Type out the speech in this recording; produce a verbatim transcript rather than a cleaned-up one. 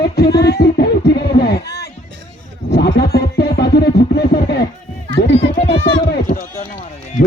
एक चेंडू तीन धावांची गरज आहे. सामना कोणत्याही बाजूने झुकल्यासारखा आहे. दोन्ही संघ बरोबर आहेत.